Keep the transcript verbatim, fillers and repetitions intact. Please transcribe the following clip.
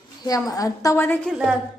हे आम- तवा देखील.